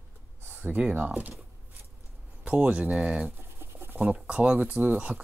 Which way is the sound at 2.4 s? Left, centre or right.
Right.